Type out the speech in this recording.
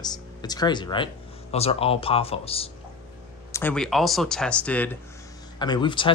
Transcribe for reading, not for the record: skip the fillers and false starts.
It's crazy, right? Those are all pothos. And we also tested, I mean, we've